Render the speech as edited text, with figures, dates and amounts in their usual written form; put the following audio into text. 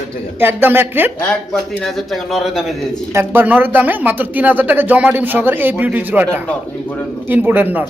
একদম এক রেট। একবার 3000 টাকা নরের দামে দিয়েছি। একবার নরের দামে মাত্র 3000 টাকা জমা ডিম সহকারে এই বিউটি জোড়াটা। ইম্পর্টেন্ট নর। ইনপুটের নর।